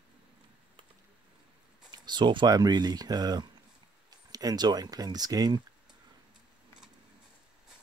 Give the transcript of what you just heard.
So far I'm really enjoying playing this game.